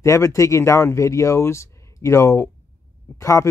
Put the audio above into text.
They have been taking down videos, you know, copy.